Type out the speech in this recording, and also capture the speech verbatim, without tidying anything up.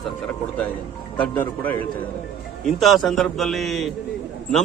ಸರ್ಕಾರ ಕೊಡ್ತಾ ಇದೆ, ತಜ್ಞರು ಕೂಡ ಹೇಳ್ತಾ ಇದ್ದಾರೆ. ಇಂತಹ ಸಂದರ್ಭದಲ್ಲಿ ನಮ್ಮ.